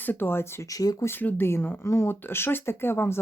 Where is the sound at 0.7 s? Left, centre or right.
Left.